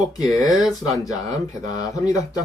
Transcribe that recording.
뽑기에 술 한잔 배달합니다. 자,